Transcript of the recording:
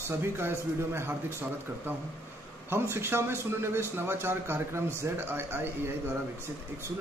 सभी का इस वीडियो में हार्दिक स्वागत करता हूं। हम शिक्षा में शून्य निवेश नवाचार कार्यक्रम ZIIEI द्वारा विकसित एक शून्य